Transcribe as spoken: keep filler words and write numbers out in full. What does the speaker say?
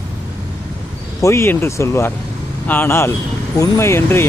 பொய் என்று சொல்வார். ஆனால் உண்மை என்று.